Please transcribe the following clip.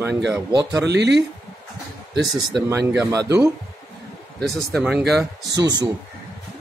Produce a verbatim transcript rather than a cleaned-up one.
Manga Water Lily. This is the Manga Madu. This is the Manga Susu.